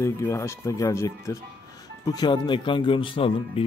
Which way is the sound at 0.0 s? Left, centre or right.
Centre.